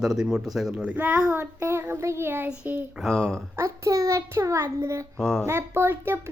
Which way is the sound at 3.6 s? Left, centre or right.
Right.